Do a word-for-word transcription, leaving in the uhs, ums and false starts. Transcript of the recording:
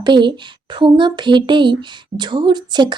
ঠোঙা ফেটেই ঝরছে।